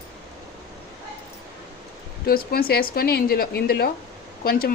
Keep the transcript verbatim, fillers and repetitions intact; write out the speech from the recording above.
Two spoons వేసుకొని ఇందులో ఇందులో కొంచెం.